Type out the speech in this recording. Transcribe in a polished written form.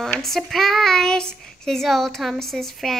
Surprise, says all Thomas's friends.